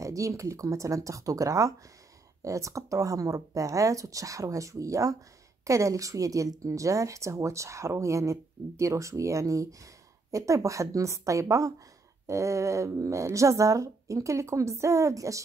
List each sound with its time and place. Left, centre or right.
0.0 s a woman's voice: right